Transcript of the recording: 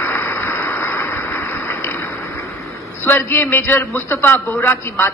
स्वर्गीय मेजर मुस्तफा बोहरा की माता।